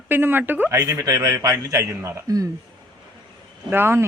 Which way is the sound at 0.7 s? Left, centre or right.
Right.